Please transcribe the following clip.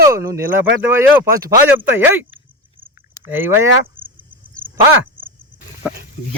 నువ్వు నిలబెద్దవయ్యో, ఫస్ట్ పా చెప్తా. ఏయ్ ఏయ్వయ్యా పా.